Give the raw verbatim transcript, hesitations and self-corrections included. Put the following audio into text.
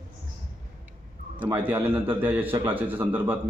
त्या माहिती आल्यानंतर त्या यशच्या क्लासेसच्या संदर्भात.